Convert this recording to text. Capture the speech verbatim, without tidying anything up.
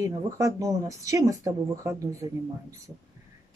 Выходной у нас. Чем мы с тобой выходной занимаемся?